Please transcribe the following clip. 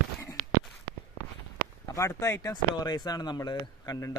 അപ്പോൾ അടുത്ത item slow rice ആണ് നമ്മൾ കണ്ടിട്ടുണ്ടാവും.